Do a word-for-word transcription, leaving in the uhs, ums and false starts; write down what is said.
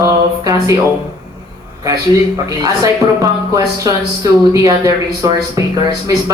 Of Cassie Ong. Kasi, paki... As I propound questions to the other resource speakers, Miz